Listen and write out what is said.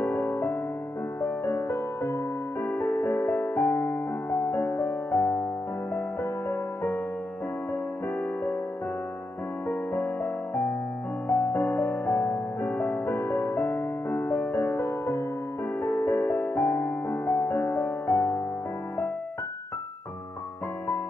(no speech)